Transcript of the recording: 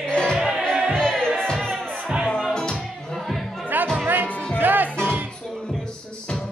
Tap Ranks and Jesse.